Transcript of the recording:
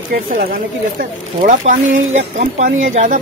से लगाने की व्यवस्था, थोड़ा पानी है या कम पानी है, ज्यादा।